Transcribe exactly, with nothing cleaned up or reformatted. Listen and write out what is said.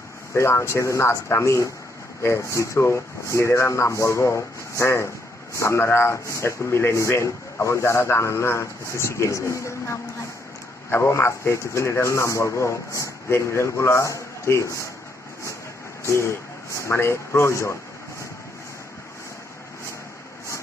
তো সেজন্য আজকে আমি কিছু নিডেলের নাম বলবো, হ্যাঁ, আপনারা একটু মিলে নেবেন এবং যারা জানেন না একটু শিখে নেবেন। এবং আজকে কিছু নিডেলের নাম বলবো যে নিডেলগুলো কি কি মানে প্রয়োজন।